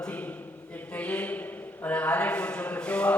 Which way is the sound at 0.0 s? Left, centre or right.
Left.